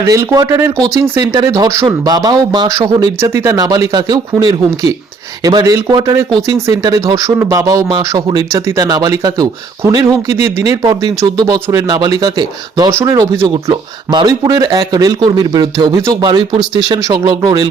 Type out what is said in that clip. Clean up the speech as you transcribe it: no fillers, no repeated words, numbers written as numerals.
Rail কোয়ার্টারের coaching সেন্টারে ধর্ষণ, বাবা ও মা সহ নির্যাতিতা নাবালিকাকেও খুনের হুমকি। এবার রেল কোয়ার্টারে কোচিং সেন্টারে ধর্ষণ, বাবা ও মা সহ নির্যাতিতা নাবালিকাকেও খুনের হুমকি দিয়ে দিনের পর দিন 14 বছরের নাবালিকাকে ধর্ষণের অভিযোগ উঠল বারুইপুরের এক রেলকর্মীর বিরুদ্ধে। অভিযোগ, বারুইপুর স্টেশন সংলগ্ন রেল